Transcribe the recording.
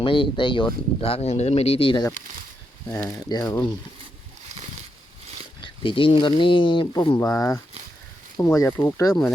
ไม่แต่หยดรากยังเดินไม่ดีที่นะครับ เดี๋ยวผม ที่จริงตอนนี้ผมว่า ผมก็จะปลูกเริ่ม